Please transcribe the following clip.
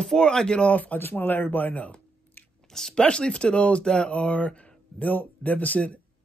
Before I get off, I just want to let everybody know, especially to those that are milk deficit.